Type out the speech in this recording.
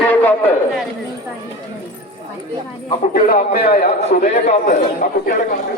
കാത്ത്, ആ കുട്ടിയുടെ അമ്മയായ സുധയെ കാത്ത്, ആ കുട്ടിയുടെ.